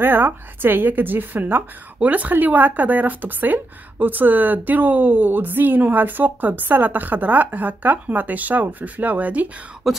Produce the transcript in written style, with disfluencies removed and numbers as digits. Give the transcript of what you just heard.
صغيرة حتى هي كتجي فنه، ولا تخليوها هكا دايرة في الطبسيل وتديروا وتزينوها الفوق بسلطه خضراء هكا مطيشه والفلفله وهادي.